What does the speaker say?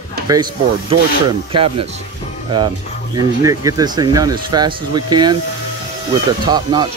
Baseboard, door trim, cabinets. And get this thing done as fast as we can with a top-notch